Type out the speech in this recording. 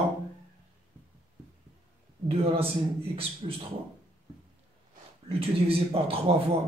2 racine x plus 3. Le tout divisé par 3 fois.